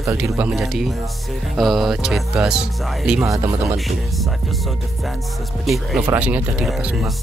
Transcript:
Bakal dirubah menjadi Jetbus 5 teman-teman tuh. Nih lover asingnya sudah dilepas semua.